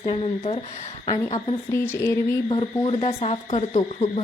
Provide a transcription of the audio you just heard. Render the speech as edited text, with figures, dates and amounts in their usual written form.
नंतर. आणि आपण फ्रीज एरवी भरपूरदा साफ करतो खूप.